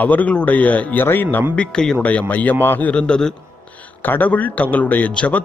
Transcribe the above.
அவர்களுடைய இறை நம்பிக்கையினுடைய மையமாக இருந்தது. கடவுள் தங்களுடைய ஜெப